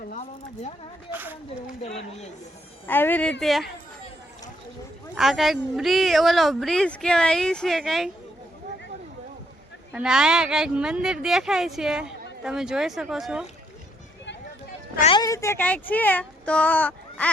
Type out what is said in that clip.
આવી રીતે આ કઈક બ્રિજ, ઓલો બ્રિજ કહેવાય ઈ છે કઈક. અને આયા કઈક મંદિર દેખાય છે, તમે જોઈ શકો છો. તો આવી રીતે કઈક છે. તો આ.